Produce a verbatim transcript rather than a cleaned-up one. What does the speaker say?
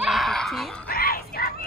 fifteen.